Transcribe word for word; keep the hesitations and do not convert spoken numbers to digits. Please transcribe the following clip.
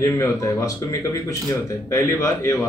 में होता है, वास्को में कभी कुछ नहीं होता है. पहली बार ये.